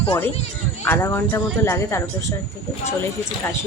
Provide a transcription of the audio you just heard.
পরে, আধা ঘন্টা মতো লাগে তারকেশ্বর থেকে। চলে এসেছি কাশী।